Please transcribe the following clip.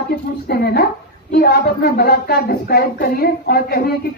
के पूछते हैं ना कि आप अपना बलात्कार डिस्क्राइब करिए और कहिए कि।